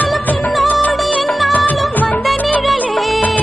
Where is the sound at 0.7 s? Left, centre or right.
Left.